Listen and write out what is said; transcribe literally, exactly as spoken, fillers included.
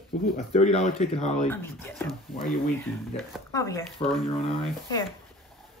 Ooh, a thirty dollar ticket, Holly. Let me get it. Why are you winking? You got Over here. fur in your own eye? Here.